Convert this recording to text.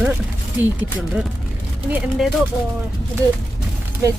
Tea കിറ്റുണ്ട്. ഇനി എന്റേത് ഇത്.